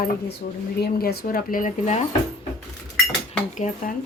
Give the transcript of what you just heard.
बारीक गॅसवर, मीडियम गॅसवर आपल्याला तिला हलक्या हातान.